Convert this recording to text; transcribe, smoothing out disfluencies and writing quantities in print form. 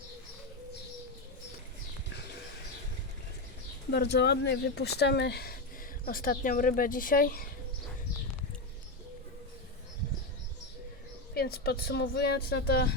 Bardzo ładny, wypuszczamy ostatnią rybę dzisiaj. Więc podsumowując, no to